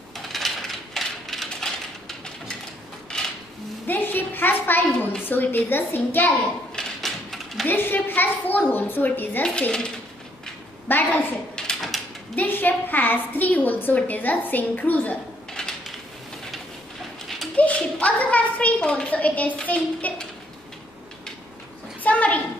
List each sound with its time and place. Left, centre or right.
0.3 s mechanisms: centre
3.8 s a sound: left
5.3 s a woman's voice: left
6.7 s typewriter: centre
7.6 s a woman's voice: left
9.4 s speech: centre
10.9 s a woman's voice: left
11.5 s mechanisms: centre
12.4 s a woman's voice: left
15.5 s a sound: centre
17.6 s a sound: centre
22.0 s a sound: centre